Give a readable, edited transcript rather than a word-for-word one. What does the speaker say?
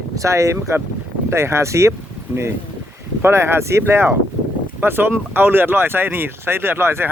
ใส่มันก็ได้ 50 นี่ พอได้ 50 แล้ว ผสมเอาเลือด 100 ใส่นี่ ใส่เลือด 100 ใส่